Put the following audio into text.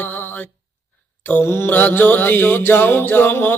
তোমরা যদি যাও গো।